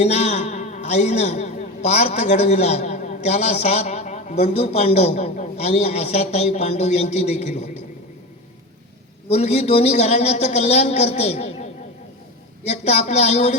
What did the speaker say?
मीना आईनं पार्थ घडविला, त्याला साथ बंडू पांडव आणि आशाताई पांडव यांची देखील होती. मुलगी दोन्ही घराण्याचं कल्याण करते. एक तर आपल्या आईवडील.